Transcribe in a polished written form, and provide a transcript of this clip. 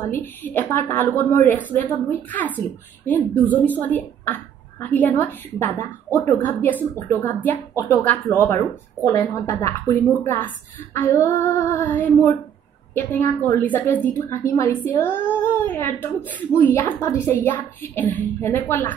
ছোৱালী এবাৰ তাৰ লগত মই ৰেষ্টুৰেণ্টত বহি খাই আছিলোঁ। দুজনী ছোৱালী আহিলে নহয়, দাদা অট'গ্ৰাফ দিয়াচোন, অট'গ্ৰাফ দিয়া, অট'গ্ৰাফ ল বাৰু। ক'লে নহয়, দাদা আপুনি মোৰ ক্ৰাছ। আঐ, মোৰ কেটেঙা কলিজাটোৱে যিটো হাঁহি মাৰিছে ঐ, একদম মোৰ ইয়াত বাজিছে, ইয়াত এনেকুৱা।